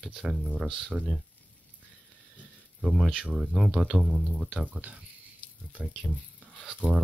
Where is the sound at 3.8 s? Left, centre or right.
Centre.